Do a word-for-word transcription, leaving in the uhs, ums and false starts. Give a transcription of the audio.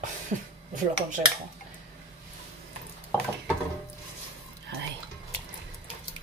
Os lo aconsejo. Ay.